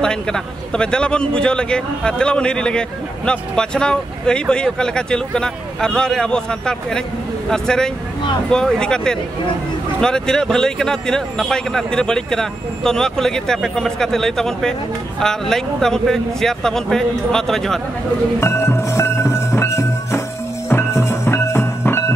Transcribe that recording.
ᱛᱟᱦᱮᱱ ᱠᱟᱱᱟ᱾ ᱛᱚᱵᱮ ᱫᱮᱞᱟ ᱵᱚᱱ ᱵᱩᱡᱷᱟᱹᱣ ᱞᱮᱜᱮ ᱟᱨ ᱫᱮᱞᱟ ᱵᱚᱱ ᱦᱤᱨᱤ ᱞᱮᱜᱮ ᱱᱚᱣᱟ ᱵᱟᱪᱷᱱᱟᱣ ᱟᱹᱦᱤ ᱵᱟᱹᱦᱤ ᱚᱠᱟ ᱞᱮᱠᱟ ᱪᱟᱹᱞᱩᱜ ᱠᱟᱱᱟ ᱟᱨ ᱱᱚᱣᱟ ᱨᱮ ᱟᱵᱚ ᱥᱟᱱᱛᱟᱲ ᱮᱱᱮᱡ ᱟᱨ ᱥᱮᱨᱮᱧ ᱠᱚ ᱤᱫᱤ ᱠᱟᱛᱮᱫ ᱱᱚᱣᱟ ᱨᱮ ᱛᱤᱱᱟᱹᱜ ᱵᱷᱟᱹᱞᱟᱹᱭ ᱠᱟᱱᱟ, ᱛᱤᱱᱟᱹᱜ ᱱᱟᱯᱟᱭ ᱠᱟᱱᱟ, ᱛᱤᱱᱟᱹᱜ ᱵᱟᱹᱲᱤᱡ ᱠᱟᱱᱟ᱾ ᱛᱚ ᱱᱚᱣᱟ ᱠᱚ ᱞᱟᱹᱜᱤᱫ ᱛᱮ ᱟᱯᱮ ᱠᱚᱢᱮᱱᱴᱥ ᱠᱟᱛᱮ ᱞᱟᱹᱭ ᱛᱟᱵᱚᱱ ᱯᱮ ᱟᱨ ᱞᱟᱭᱤᱠ ᱛᱟᱵᱚᱱ ᱯᱮ, ᱥᱮᱭᱟᱨ ᱛᱟᱵᱚᱱ ᱯᱮ᱾ ᱢᱟ ᱛᱚᱵᱮ ᱡᱚᱦᱟᱨ᱾